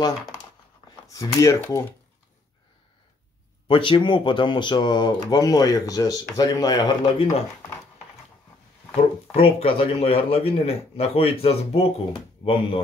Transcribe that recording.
Сверху. Почему? Потому что во многих же заливная горловина, пробка заливной горловины находится сбоку во многих.